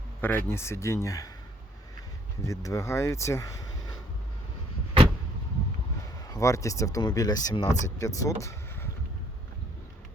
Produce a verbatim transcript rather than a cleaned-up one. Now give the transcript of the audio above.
Передні сидіння віддвигаються. Вартість автомобіля сімнадцять тисяч п'ятсот.